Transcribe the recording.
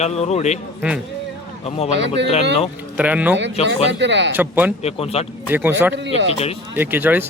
Rode. Mobile number 93 93 56 56 59 59 41 41.